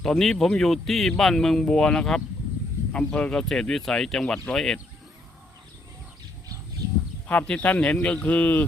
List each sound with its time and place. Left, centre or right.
0.0 s speech: centre
7.3 s speech: centre